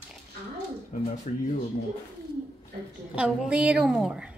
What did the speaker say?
Enough for you or more? A little more.